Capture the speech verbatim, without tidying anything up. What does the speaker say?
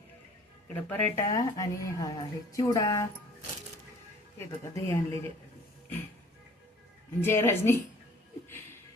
इकडं पराठा आणि हा आहे चिवडा. हे बघा, दही आणले जयराजनी.